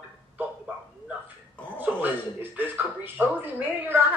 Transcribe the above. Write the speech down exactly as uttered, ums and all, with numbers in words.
Fuck about nothing. Oh. So listen, is this Carisha? Uzi, me and you don't.